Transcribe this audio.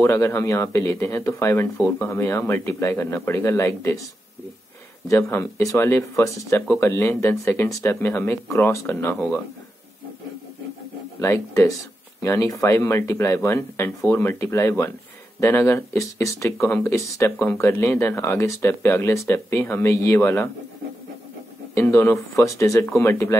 अगर हम यहाँ पे लेते हैं तो 5 एंड 4 को हमें यहाँ मल्टीप्लाई करना पड़ेगा लाइक this. जब हम इस वाले फर्स्ट स्टेप को कर लें then second step में हमें क्रॉस करना होगा लाइक this, यानी 5 multiply 1 and 4 multiply 1। Then अगर इस ट्रिक को हम, इस स्टेप को हम कर लें, then आगे स्टेप पे, अगले स्टेप पे हमें ये वाला इन दोनों फर्स्ट डिजिट को मल्टीप्लाई।